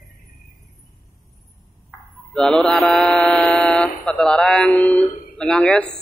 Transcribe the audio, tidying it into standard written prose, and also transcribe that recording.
Jalur arah Padalarang lengang guys.